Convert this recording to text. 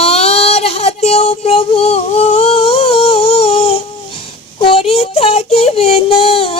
হাতেও প্রভু করে থাকিবে না।